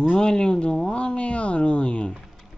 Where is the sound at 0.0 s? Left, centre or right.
Centre.